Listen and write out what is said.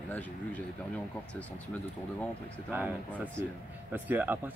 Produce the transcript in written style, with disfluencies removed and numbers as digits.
Et là, j'ai vu que j'avais perdu encore 16 cm de tour de ventre, etc. Donc, Ah, ça, voilà, c'est parce qu'à partir